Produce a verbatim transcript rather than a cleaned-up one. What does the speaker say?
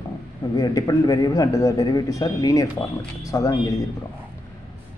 Dependent variable and the derivatives are linear format. So அதான் இங்கே எழுதியிருக்கிறோம்.